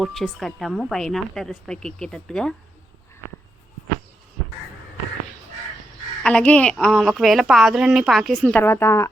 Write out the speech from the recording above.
చేసి కట్టాము పైన టెర్రస్ పైకి ఎక్కేటట్టుగా. అలాగే ఒకవేళ పాదులన్నీ పాకేసిన తర్వాత.